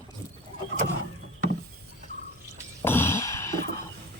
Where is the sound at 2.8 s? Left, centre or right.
Centre.